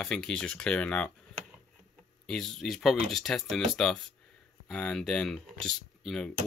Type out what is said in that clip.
I think he's just clearing out. He's probably just testing the stuff and then just, you know,